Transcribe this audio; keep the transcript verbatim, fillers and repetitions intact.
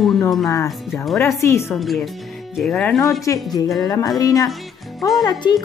Uno más. Y ahora sí son diez. Llega la noche, llega la madrina. Hola, chicos.